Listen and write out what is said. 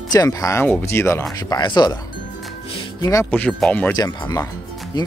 键盘我不记得了，是白色的，应该不是薄膜键盘吧？应。